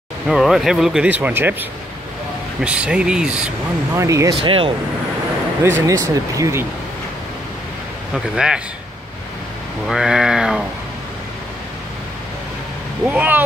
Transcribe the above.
All right, have a look at this one, chaps. Mercedes 190 SL. Isn't this a beauty? Look at that. Wow. Whoa!